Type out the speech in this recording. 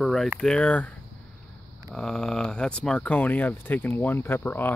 Right there. That's Marconi. I've taken one pepper off.